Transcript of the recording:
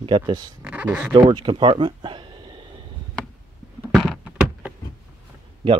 Got this little storage compartment. Got